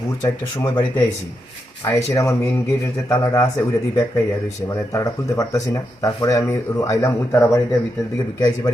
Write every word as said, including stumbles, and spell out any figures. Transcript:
ভোর চারটার সময় বাড়িতে আইছি, আইসের আমার মেইন গেটের যে তালাটা আছে ওইটা দিয়ে ব্যাক কাইয়া রয়েছে, মানে তালাটা খুলতে পারতাছি না। তারপরে আমি রু- আইলাম ওই তারা বাড়িতে ভিতরের দিকে ঢুকে আইছি বাড়ি।